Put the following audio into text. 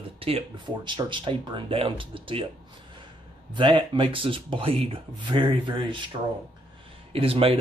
The tip before it starts tapering down to the tip. That makes this blade very, very strong. It is made